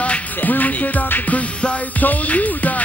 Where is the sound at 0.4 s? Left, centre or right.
Left.